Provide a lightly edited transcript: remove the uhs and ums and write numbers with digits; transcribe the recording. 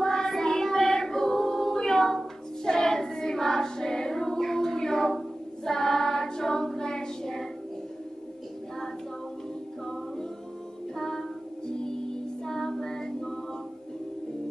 Łani werbują, strzelcy maszerują, zaciągnę się. Dadzą mi konika cisawego.